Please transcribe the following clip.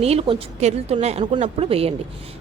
నీళ్ళు కొంచెం కెరులుతున్నాయి అనుకున్నప్పుడు వేయండి.